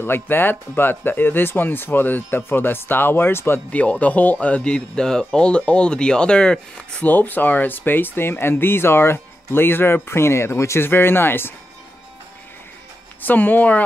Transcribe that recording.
Like that, but this one is for the Star Wars. But all of the other slopes are space themed, and these are laser printed, which is very nice. Some more.